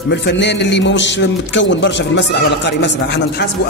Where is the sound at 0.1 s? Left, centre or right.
Left.